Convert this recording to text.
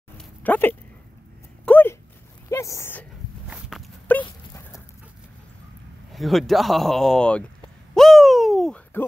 Drop it. Good. Yes. Good dog. Woo! Good.